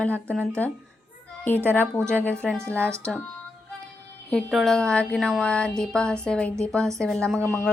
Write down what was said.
ಮೇಲೆ ಹಾಕ್ತಾನಂತ. ಈ ಥರ ಪೂಜೆ ಆಗ್ಯದ ಫ್ರೆಂಡ್ಸ್. ಲಾಸ್ಟ್ ಹಿಟ್ಟೊಳಗೆ ಹಾಕಿ ನಾವು ದೀಪ ಹಚ್ತೇವೆ, 5 ದೀಪ ಹಚ್ತೇವೆ ಎಲ್ಲಮ್ಮಗೆ ಮಂಗಳ.